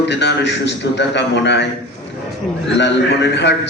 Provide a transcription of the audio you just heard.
তেনার সুস্থতা কামনায় লালমনিরহাট।